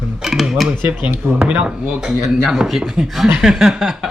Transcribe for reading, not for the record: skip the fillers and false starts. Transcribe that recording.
เบิ่งว่าเบิ่งเชฟแข็งปรุงพี่น้อง ว่ากินย่านบ่พริก